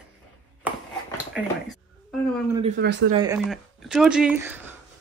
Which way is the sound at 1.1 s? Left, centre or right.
Centre.